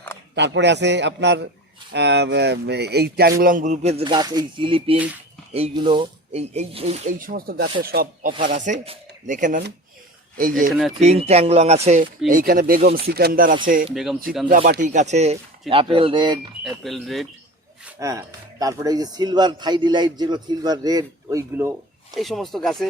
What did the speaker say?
তারপরে আছে আপনার এই ট্যাংলং গ্রুপের যে গাছ, এই চিলি পিঙ্ক, এইগুলো, এই এই এই এই সমস্ত গাছের সব অফার আছে, দেখে নেন। এই যে এখানে আছে পিঙ্ক ট্যাংলং আছে, এইখানে বেগম সিকান্দার আছে, বেগম সিকান্দার। চিত্রা বাটিক আছে, Apple red, Apple red. হ্যাঁ, তারপরে এই যে সিলভার থাই ডিলাইট, যেগুলো সিলভার রেড, ওইগুলো, এই সমস্ত গাছে।